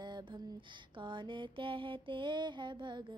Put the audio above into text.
कौन कहते हैं।